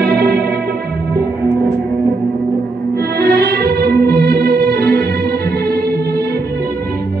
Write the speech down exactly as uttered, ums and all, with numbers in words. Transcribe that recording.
(no speech)